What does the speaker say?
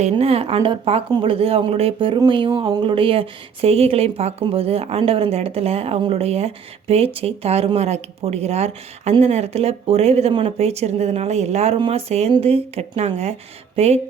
என்ன ஆண்டவர் பார்க்கும் பொழுது அவங்களுடைய பெருமையும் அவங்களுடைய செய்கைகளையும் பார்க்கும்போது ஆண்டவர் அந்த இடத்துல அவங்களுடைய பேச்சை தாறுமாறாக்கி போடுகிறார். அந்த நேரத்தில் ஒரே விதமான பேச்சு இருந்ததுனால எல்லாருமா சேர்ந்து கட்டினாங்க.